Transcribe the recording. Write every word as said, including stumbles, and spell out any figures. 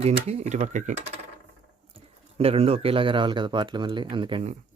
దీనికి ఇటు పక్కకి, అంటే రెండు ఒకేలాగా రావాలి కదా పార్ట్లు మళ్ళీ, అందుకని.